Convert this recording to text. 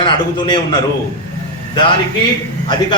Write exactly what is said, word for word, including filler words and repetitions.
అడుగుతూనే ఉన్నారు. దానికి అధికార.